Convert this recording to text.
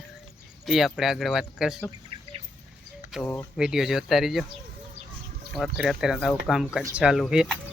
એ આપણે આગળ વાત કરશું, તો વિડીયો જોતા રહીજો. અત્યારે આવું કામકાજ ચાલુ છે.